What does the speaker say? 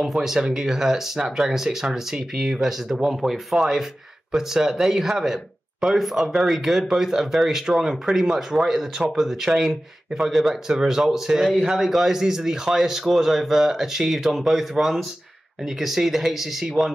1.7 gigahertz Snapdragon 600 CPU versus the 1.5. But there you have it. Both are very good, both are very strong and pretty much right at the top of the chain. If I go back to the results here. There you have it, guys. These are the highest scores I've achieved on both runs. And you can see the HTC One.